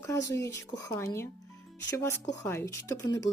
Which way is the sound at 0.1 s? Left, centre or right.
Centre.